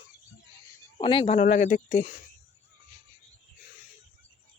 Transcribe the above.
অনেক ভালো লাগে দেখতে।